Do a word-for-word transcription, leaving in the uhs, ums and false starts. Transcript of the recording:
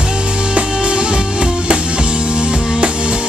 (no speech)